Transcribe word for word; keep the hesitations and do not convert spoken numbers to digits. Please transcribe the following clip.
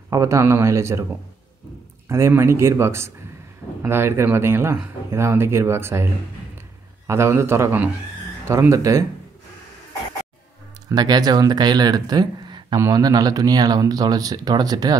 அப்போ தான் நல்லா மைலேஜ் இருக்கும். அதே மாதிரி கியர் பாக்ஸ் அந்த இருக்கிற பார்த்தீங்களா, இதான் வந்து gear box oil. அதை வந்து திறக்கணும். திறந்துட்டு அந்த கேட்சை வந்து கையில் எடுத்து நம்ம வந்து நல்ல துணியால் வந்து தொலைச்சி தொடச்சிட்டு.